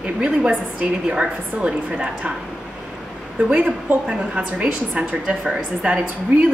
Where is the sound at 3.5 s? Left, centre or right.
Right.